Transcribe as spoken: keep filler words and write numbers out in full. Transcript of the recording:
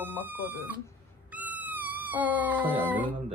못 맞거든. 살이 안 어. 늘어난다.